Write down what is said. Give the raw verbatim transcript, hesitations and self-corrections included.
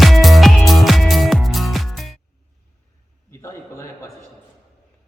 Вітаю, колеги пасічники!